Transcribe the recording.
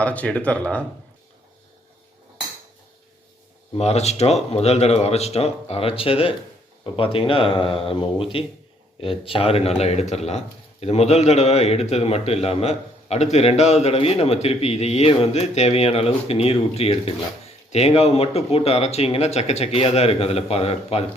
அரைச்சி எடுத்துடலாம். நம்ம அரைச்சிட்டோம், முதல் தடவை அரைச்சிட்டோம். அரைச்சதை இப்போ பார்த்திங்கன்னா நம்ம ஊற்றி இதை சாறு நல்லா எடுத்துடலாம். இது முதல் தடவை எடுத்தது மட்டும் இல்லாமல் அடுத்து ரெண்டாவது தடவையும் நம்ம திருப்பி இதையே வந்து தேவையான அளவுக்கு நீர் ஊற்றி எடுத்துக்கலாம். தேங்காவை மட்டும் போட்டு அரைச்சிங்கன்னா சக்க சக்கையாக தான் இருக்குது. அதில்.